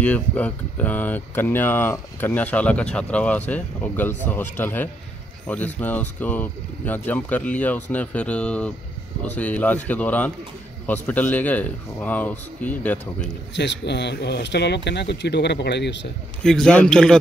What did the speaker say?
ये कन्याशाला का छात्रावास है और गर्ल्स हॉस्टल है, और जिसमें उसको यहाँ जंप कर लिया उसने, फिर उसे इलाज के दौरान हॉस्पिटल ले गए, वहाँ उसकी डेथ हो गई है। अच्छा, हॉस्टल वालों का कहना है कोई चीट वगैरह पकड़ाई थी उससे? एग्जाम चल रहा।